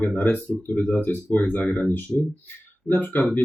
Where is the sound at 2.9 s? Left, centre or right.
Left.